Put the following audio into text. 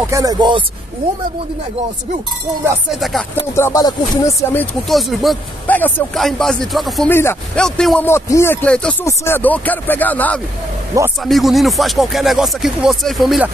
Qualquer negócio. O homem é bom de negócio, viu? O homem aceita cartão, trabalha com financiamento com todos os bancos, pega seu carro em base de troca, família. Eu tenho uma motinha, Cleiton, eu sou um sonhador, quero pegar a nave. Nosso amigo Nino faz qualquer negócio aqui com vocês, família.